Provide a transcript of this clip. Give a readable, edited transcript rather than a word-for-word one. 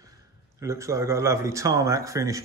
It looks like we've got a lovely tarmac finish.